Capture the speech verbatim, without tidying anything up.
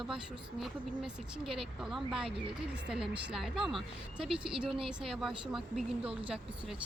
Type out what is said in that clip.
Başvurusunu yapabilmesi için gerekli olan belgeleri listelemişlerdi ama tabii ki İdoneisa'ya başvurmak bir günde olacak bir süreç.